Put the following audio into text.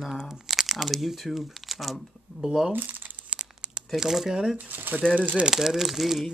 On the YouTube below. Take a look at it. But that is it. That is the